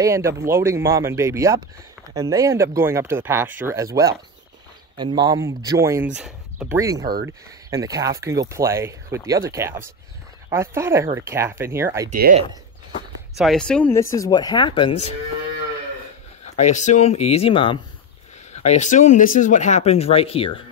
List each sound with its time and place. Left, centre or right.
0.0 s speech: centre
12.1 s speech: right
13.4 s speech: centre; by 15.1 s left
16.5 s speech: left